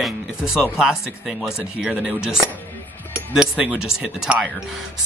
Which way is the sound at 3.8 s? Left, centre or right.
Centre.